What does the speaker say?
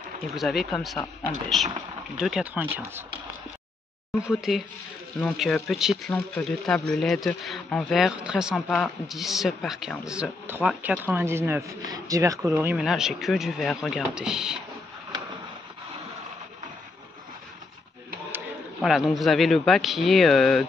Et vous avez comme ça en beige, 2,95 €. Nouveauté, donc petite lampe de table LED en verre, très sympa, 10 par 15, 3,99 €. Divers coloris, mais là j'ai que du vert, regardez. Voilà, donc vous avez le bas qui est